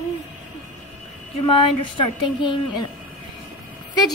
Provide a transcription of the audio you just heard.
Your mind or start thinking and fidgeting.